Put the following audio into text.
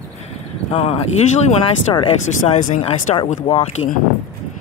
Usually when I start exercising, I start with walking.